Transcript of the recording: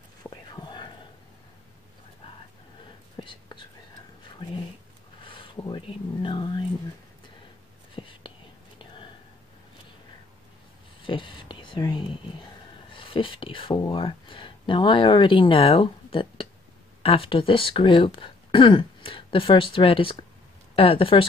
44, 45, 46, 47, 48, 49, 50, 53, 54. Now I already know that after this group, the first thread is the first